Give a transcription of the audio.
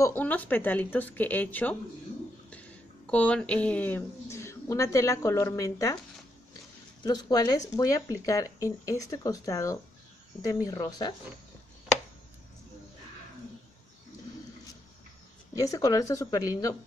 Unos petalitos que he hecho con una tela color menta, los cuales voy a aplicar en este costado de mis rosas. Y este color está súper lindo.